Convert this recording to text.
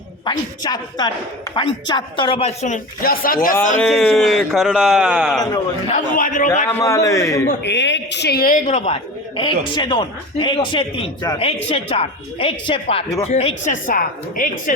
75, 75 रुपये सुनील. वारे खरडा. 90 रुपये. क्या माल आहे. 101 रुपये, 102, 103, 104, 105, 106, 100.